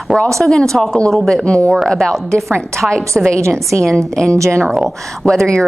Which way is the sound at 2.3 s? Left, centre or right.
Right.